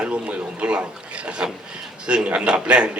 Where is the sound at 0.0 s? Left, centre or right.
Right.